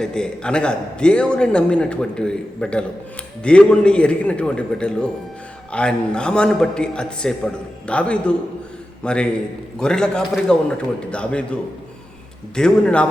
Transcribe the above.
అయితే అనగా దేవుని నమ్మినటువంటి బిడ్డలు, దేవుణ్ణి ఎరిగినటువంటి బిడ్డలు ఆయన నామాన్ని బట్టి అతిశయపడరు. దావీదు మరి గొర్రెల కాపరిగా ఉన్నటువంటి దావీదు దేవుని నామాన్ని.